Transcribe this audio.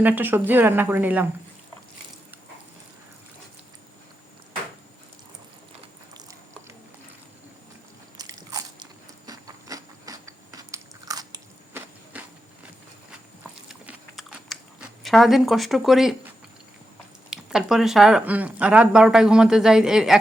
একটা সবজিও রান্না করে নিলাম। সারাদিন কষ্ট করি, তারপরে রাত 12টায় ঘুমাতে যাই।